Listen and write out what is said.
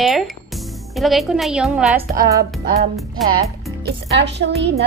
There. Nilagay ko na yung last pack. It's actually not